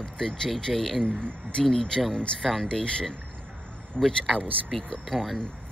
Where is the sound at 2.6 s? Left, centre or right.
Left.